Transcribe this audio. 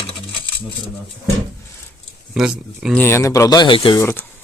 На 13. Не, ні, я не брав, дай гайковерт.